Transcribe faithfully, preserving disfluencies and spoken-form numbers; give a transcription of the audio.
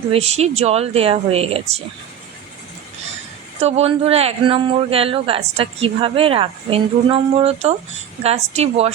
বেশি জল দেয়া হয়ে গেছে। তো বন্ধুরা, এক নম্বর গেল গাছটা কিভাবে রাখবেন। দু নম্বরত গাছটি বস।